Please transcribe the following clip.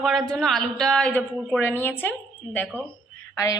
করার জন্য আলুটা এই যে পুর করে নিয়েছে দেখো। আর এর